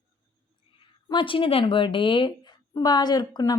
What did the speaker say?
మా చిన్నదాని బర్త్డే బాగా జరుపుకున్నాం.